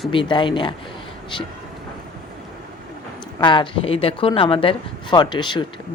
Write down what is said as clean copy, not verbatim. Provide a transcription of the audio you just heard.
বিদায় নেয়া। আর এই দেখুন আমাদের ফটোশ্যুট।